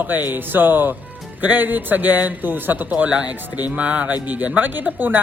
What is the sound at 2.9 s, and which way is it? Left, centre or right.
A man's voice, right.